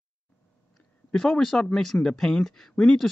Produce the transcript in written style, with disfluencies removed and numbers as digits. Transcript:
Before we start mixing the paint, we need to